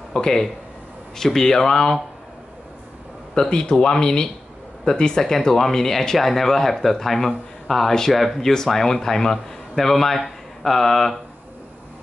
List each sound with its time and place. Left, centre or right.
0.1 s speech: centre
3.3 s speech: centre